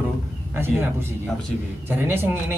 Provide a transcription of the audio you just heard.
Bro. Asline ngapusi iki. Ngapusi piye? Jarene sing ini.